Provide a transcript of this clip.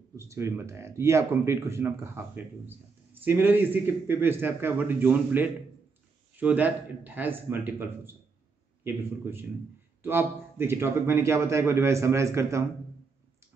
उस थ्योरी में बताया। तो ये आप कंप्लीट क्वेश्चन आपका half plate theorem से आता है। सिमिलरली इसी के पेपर टाइप का, what zone plate, show that it has multiple foci, ये भी फुल क्वेश्चन है। तो आप देखिए टॉपिक मैंने क्या बताया, एक बार रिवाइज समराइज करता हूँ।